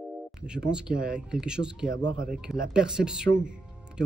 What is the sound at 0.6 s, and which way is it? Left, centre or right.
Speech, centre.